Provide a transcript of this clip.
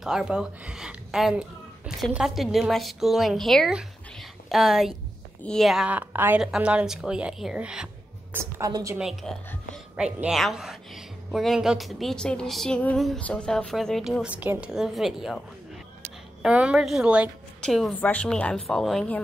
Arbo. And since I have to do my schooling here, yeah, I'm not in school yet here. I'm in Jamaica right now. We're gonna go to the beach later soon, so without further ado, let's get into the video. And remember to like to rush me, I'm following him.